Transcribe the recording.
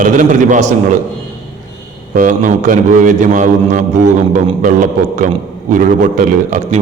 പലതരം പ്രതിഭാസങ്ങൾ, ഇപ്പോൾ നമുക്ക് അനുഭവവേദ്യമാകുന്ന ഭൂകമ്പം, വെള്ളപ്പൊക്കം, ഉരുൾപൊട്ടൽ, അഗ്നി.